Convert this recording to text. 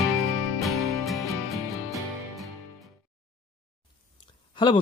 Hello.